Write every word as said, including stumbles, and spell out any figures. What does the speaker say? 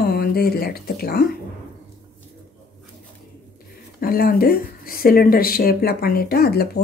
வந்து இதில் எடுத்துக்கலாம். நல்லா வந்து சிலிண்டர் ஷேப்பில் பண்ணிவிட்டு அதில் போ.